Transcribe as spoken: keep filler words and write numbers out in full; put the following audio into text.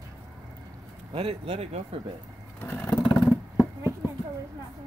Let it let it go for a bit. We're making it so there's not.